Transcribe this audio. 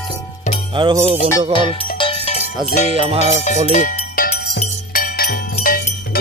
আৰু বন্ধুসকল, আজি আমাৰ হোলী।